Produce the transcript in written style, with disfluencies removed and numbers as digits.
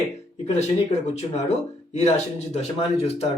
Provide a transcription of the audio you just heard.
ఇక్కడ శని ఇక్కడ కూర్చున్నాడు, ఈ రాశి నుంచి దశమాన్ని చూస్తాడు.